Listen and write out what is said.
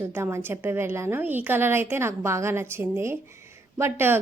చూద్దామని చెప్పి వెళ్ళాను. ఈ కలర్ అయితే నాకు బాగా నచ్చింది. బట్.